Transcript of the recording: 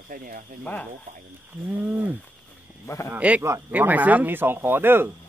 บ้า เอก เรียบร้อย เตรียมหมายซึ้ง มีสองขอเด้อ